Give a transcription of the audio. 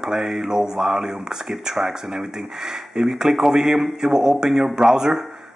Play, low volume, skip tracks and everything. If you click over here, it will open your browser.